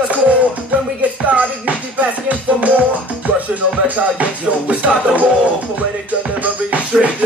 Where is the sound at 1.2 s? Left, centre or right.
Right.